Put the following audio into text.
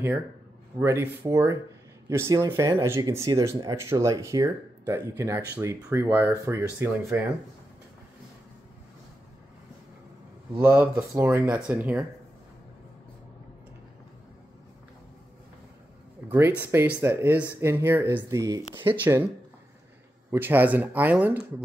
Here, ready for your ceiling fan. As you can see, there's an extra light here that you can actually pre-wire for your ceiling fan. Love the flooring that's in here. A great space that is in here is the kitchen, which has an island.